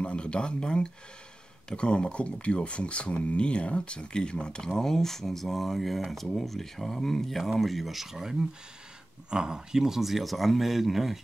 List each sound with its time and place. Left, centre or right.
0.0 s speech: left; by 11.2 s centre